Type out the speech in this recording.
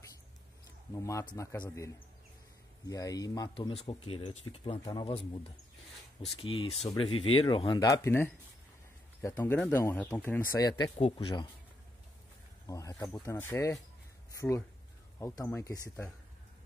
No mato na casa dele. E aí matou meus coqueiros. Eu tive que plantar novas mudas. Os que sobreviveram ao Roundup, né? Já estão grandão, já estão querendo sair até coco já. Ó, já tá botando até flor. Olha o tamanho que esse tá.